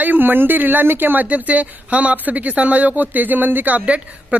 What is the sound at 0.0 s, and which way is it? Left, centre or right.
A man's voice, right.